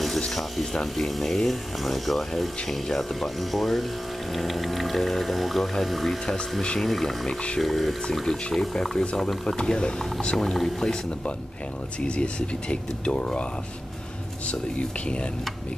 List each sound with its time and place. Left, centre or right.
0.3 s speech: centre
8.3 s speech: centre
10.3 s speech: centre
12.0 s speech: left
14.5 s speech: left